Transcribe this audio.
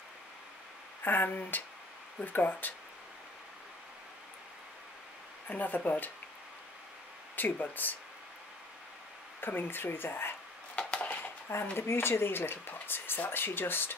And we've got another bud, two buds coming through there. And the beauty of these little pots is that she just